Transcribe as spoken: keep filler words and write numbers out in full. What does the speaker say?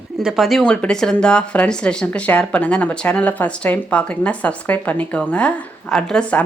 இந்த பதிவு உங்களுக்கு பிடிச்சிருந்தா ஃப்ரெண்ட்ஸ் ரிலேஷனுக்கு ஷேர் பண்ணுங்கள். நம்ம சேனலை ஃபஸ்ட் டைம் பார்க்குறீங்கன்னா சப்ஸ்கிரைப் பண்ணிக்கோங்க. அட்ரஸ்.